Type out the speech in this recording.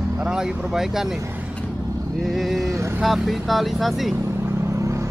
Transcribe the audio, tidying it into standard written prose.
Sekarang lagi perbaikan nih, di kapitalisasi.